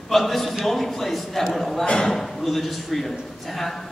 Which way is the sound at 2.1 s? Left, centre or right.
Centre.